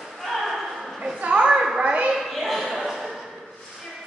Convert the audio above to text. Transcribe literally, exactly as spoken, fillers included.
It's hard, right? Yeah.